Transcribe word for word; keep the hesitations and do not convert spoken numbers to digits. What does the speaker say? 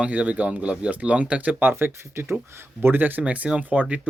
Hijabi গাউনগুলো viewers. Long থাকছে perfect fifty two, body থাকছে maximum forty two.